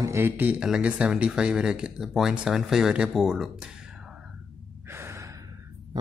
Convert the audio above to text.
80 അല്ലെങ്കിൽ 75 വരെയൊക്കെ, 0.75 വരെ പോവുള്ളൂ.